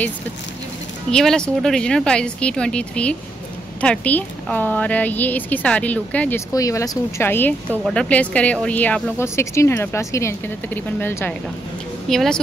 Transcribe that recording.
ये वाला suit original price इसकी 2330 और ये इसकी सारी लुक है। जिसको ये वाला सूट चाहिए तो ऑर्डर प्लेस करे और ये आप लोगों को 1600 प्लस की रेंज के अंदर तकरीबन मिल जाएगा। ये वाला।